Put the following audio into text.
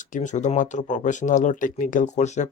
Scheme শুধুমাত্র professional ও technical কোর্সে।